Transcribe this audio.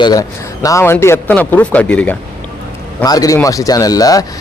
கேட்குறேன். நான் வந்துட்டு எத்தனை ப்ரூஃப் காட்டியிருக்கேன் மார்க்கெட்டிங் மாஸ்டர் சேனலில்.